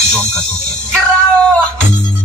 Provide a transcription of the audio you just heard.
John.